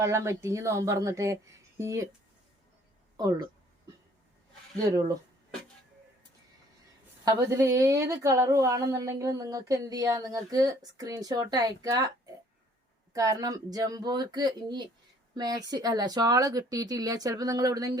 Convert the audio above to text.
വെള്ളം പറ്റി ഇനി നോമ്പറന്നിട്ടേ ഇനി ഉള്ളു, ഇത് വരുള്ളൂ. അപ്പൊ ഇതിൽ ഏത് കളറ് വേണമെന്നുണ്ടെങ്കിലും നിങ്ങൾക്ക് എന്ത് ചെയ്യാം, നിങ്ങൾക്ക് സ്ക്രീൻഷോട്ട് അയക്കാം. കാരണം ജംബോക്ക് ഇനി മാക്സി അല്ല ഷോള് കിട്ടിയിട്ടില്ല. ചിലപ്പോൾ നിങ്ങൾ എവിടെന്നെങ്കിലും.